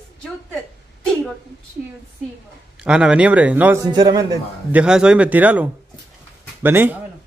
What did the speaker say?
Yo te tiro el cuchillo encima. Ana, vení, hombre. No, sinceramente, deja eso ahí, hombre, tíralo. Vení.